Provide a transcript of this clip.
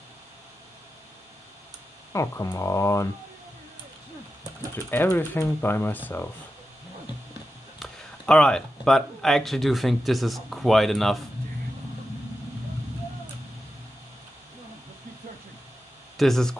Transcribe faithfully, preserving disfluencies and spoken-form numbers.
Oh, come on. I do everything by myself. All right, but I actually do think this is quite enough. This is